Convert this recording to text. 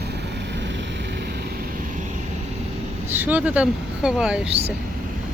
Що ти там ховаєшся?